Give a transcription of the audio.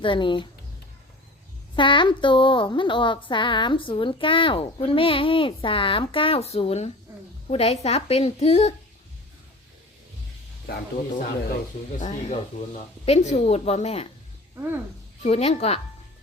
ตัวนี้สามตัวมันออก309คุณแม่ให้390ผู้ใดสับเป็นทึก สามตัวโต๊ะเลย 390ก็490เนาะ เป็นสูตรบ่แม่ อืม สูตรยังเกาะ